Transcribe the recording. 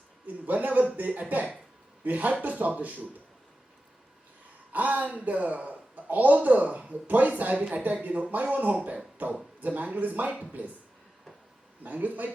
In whenever they attack, we had to stop the shoot. And all the twice I have been attacked in my own hometown. The Mangalore is my place. Mangalore is my